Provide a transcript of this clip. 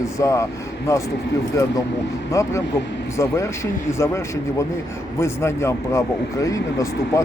За наступ в південному напрямку завершені, і завершені вони визнанням права України наступати.